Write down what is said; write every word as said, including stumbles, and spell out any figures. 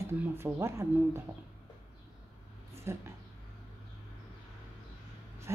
ما فور عاد نوضعو في.